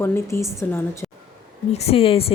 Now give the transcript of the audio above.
కొన్ని తీస్తున్నాను. మిక్సీ చేసి.